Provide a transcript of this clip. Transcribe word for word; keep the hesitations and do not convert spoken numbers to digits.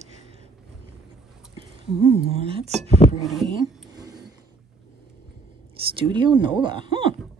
Ooh, that's pretty. Studio Nova, huh?